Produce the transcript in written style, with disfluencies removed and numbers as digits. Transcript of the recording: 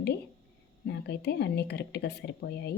నాకైతే అన్నీ కరెక్ట్గా సరిపోయాయి.